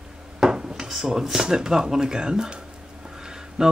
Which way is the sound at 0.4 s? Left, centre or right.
Centre.